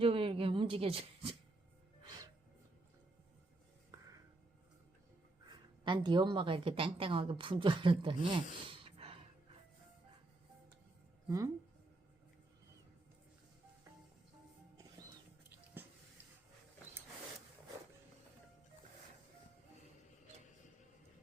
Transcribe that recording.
좀 이렇게 움직여줘야지. 난 네 엄마가 이렇게 땡땡하게 분 줄 알았더니, 응?